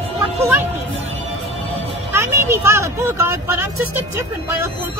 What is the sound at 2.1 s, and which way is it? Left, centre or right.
Speech, centre.